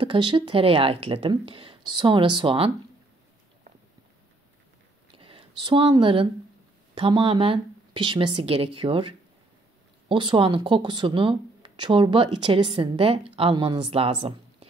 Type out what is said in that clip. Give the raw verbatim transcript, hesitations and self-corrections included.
Kaşığı tereyağı ekledim. Sonra soğan. Soğanların tamamen pişmesi gerekiyor. O soğanın kokusunu çorba içerisinde almanız lazım.